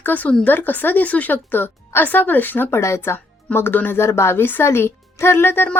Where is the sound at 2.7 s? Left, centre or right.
Left.